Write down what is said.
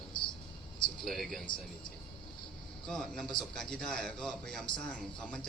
To play against any team. ก็นำประสบการณ์ที่ได้แล้วก็พยายามสร้างความมั่นใจ